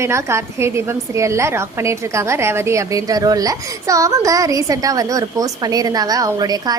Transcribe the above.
கார்த்திகை தீபம் சீரியலில் ராக் பண்ணிட்டு இருக்காங்க ரேவதி அப்படின்ற ரோலில். ஸோ அவங்க ரீசெண்டாக வந்து ஒரு போஸ்ட் பண்ணியிருந்தாங்க. அவங்களுடைய.